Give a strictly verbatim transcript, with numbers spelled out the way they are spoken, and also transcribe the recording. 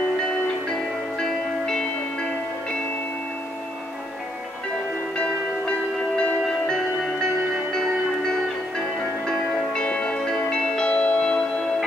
(no speech)